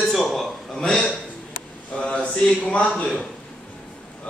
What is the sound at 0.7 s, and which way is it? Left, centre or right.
Speech, centre.